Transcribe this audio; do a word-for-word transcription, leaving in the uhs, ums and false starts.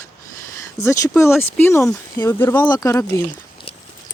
Зачепилась піном і обірвала карабін.